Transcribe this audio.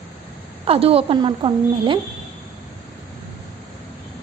ಅದು ಓಪನ್ ಮಾಡ್ಕೊಂಡ್ಮೇಲೆ.